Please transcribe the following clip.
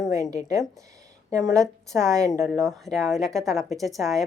വേണ്ടിയിട്ട് നമ്മളെ ചായ ഉണ്ടല്ലോ, രാവിലെയൊക്കെ തിളപ്പിച്ച ചായ.